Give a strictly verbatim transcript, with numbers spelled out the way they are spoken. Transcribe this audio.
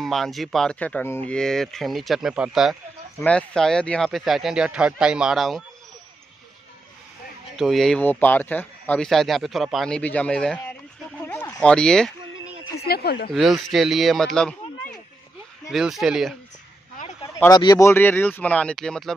Manjhi park है, ये ठेमनी चट में पड़ता है। मैं शायद यहाँ पे सेकंड या थर्ड टाइम आ रहा हूँ। तो यही वो पार्क है। अभी शायद यहाँ पे थोड़ा पानी भी जमे हुए हैं। और ये रील्स के लिए, मतलब रील्स के लिए। और अब ये बोल रही है रील्स बनाने के लिए, मतलब।